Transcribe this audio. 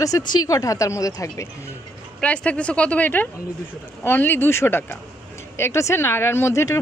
হচ্ছে three cot হাতার মধ্যে থাকবে। প্রাইস থাকতেছে কত ভাই এটা? অনলি 200 টাকা। অনলি 200 টাকা। একটা হচ্ছে নাড়ার মধ্যে, এটা।